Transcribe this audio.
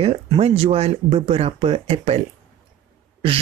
Menjual beberapa apel.